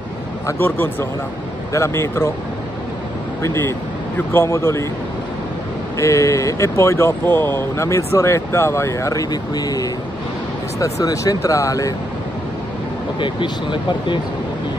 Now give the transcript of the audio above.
A Gorgonzola della metro, quindi più comodo lì. E poi dopo una mezz'oretta vai, arrivi qui in stazione centrale. Ok, qui sono le partenze, qui.